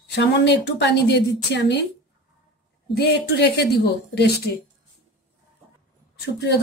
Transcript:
সামান্য একটু পানি দিয়ে দিচ্ছি আমি, দিয়ে একটু রেখে দিব রেস্টে। সুপ্রিয়।